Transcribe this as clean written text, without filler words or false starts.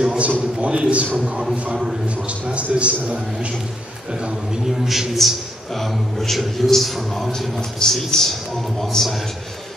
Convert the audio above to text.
Also the body is from carbon fiber reinforced plastics, and I mentioned that aluminium sheets which are used for mounting of the seats on the one side.